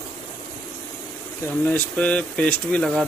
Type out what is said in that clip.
कि हमने इस पर पेस्ट भी लगा।